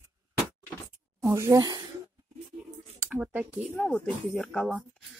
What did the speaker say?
Уже вот такие, ну вот эти зеркала.